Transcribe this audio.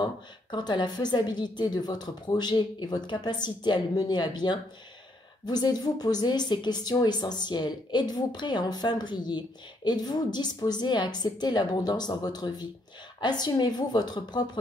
Quant à la faisabilité de votre projet et votre capacité à le mener à bien, vous êtes-vous posé ces questions essentielles? Êtes-vous prêt à enfin briller? Êtes-vous disposé à accepter l'abondance dans votre vie? Assumez-vous votre propre